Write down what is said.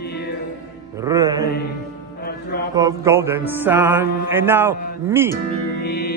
Re, a drop of golden sun. And now mi.